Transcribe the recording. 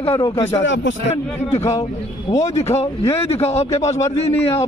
रोका जाता है। दिखाओ, वो दिखाओ, ये दिखाओ, आपके पास वर्दी नहीं है।